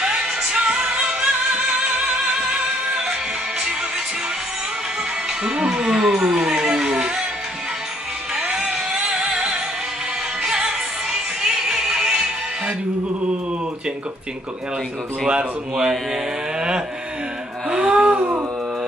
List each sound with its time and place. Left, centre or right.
0.0 s music: centre
5.4 s speech: right
6.2 s a sound: right
8.4 s music: centre
15.2 s a man's voice: right
16.5 s a sound: right
17.6 s gasp: right